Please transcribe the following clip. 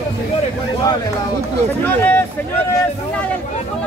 Señores, señores.